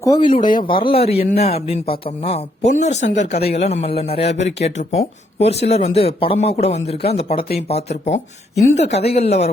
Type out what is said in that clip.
கோவிலுடைய வரலாறு என்ன அப்படின்னு பார்த்தோம்னா, பொன்னர் சங்கர் கதைகளை நம்மள நிறைய பேர் கேட்டிருப்போம். ஒரு சிலர் வந்து படமா கூட வந்திருக்கு, அந்த படத்தையும் பார்த்திருப்போம். இந்த கதைகள்ல வர